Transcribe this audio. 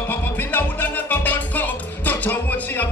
Papa Pillar woulda never burn coke. Touch a watch.